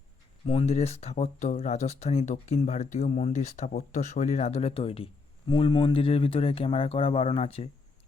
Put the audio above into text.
মন্দিরের স্থাপত্য রাজস্থানী দক্ষিণ ভারতীয় মন্দির স্থাপত্য শৈলীর আদলে তৈরি। মূল মন্দিরের ভিতরে ক্যামেরা করা বারণ আছে।